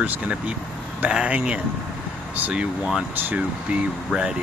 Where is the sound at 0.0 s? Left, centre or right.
Right.